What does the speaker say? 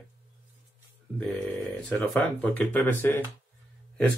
de celofán, porque el PVC es